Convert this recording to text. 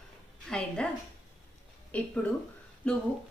అయిందా? ఇప్పుడు నువ్వు